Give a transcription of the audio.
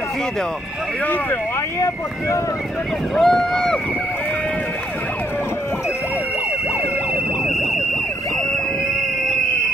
Video. Video, a jebote!